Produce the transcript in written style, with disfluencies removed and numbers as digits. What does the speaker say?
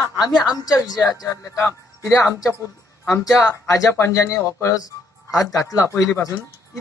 आमी आमच्या विशयाचेर काम कित्याक आमच्या आज्या पंजानी हो कळस हात घातला पयलीं पासून.